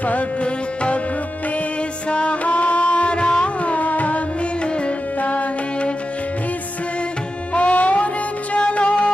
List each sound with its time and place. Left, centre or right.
0.0 s music: left
2.0 s music: left
3.6 s music: left
7.5 s music: left